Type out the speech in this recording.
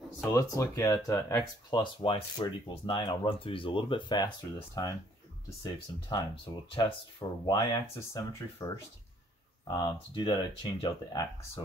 So let's look at x plus y squared equals 9. I'll run through these a little bit faster this time to save some time. So we'll test for y-axis symmetry first. To do that, I change out the x. So